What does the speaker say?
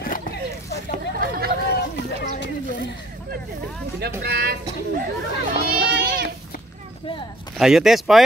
Ayo tes poin.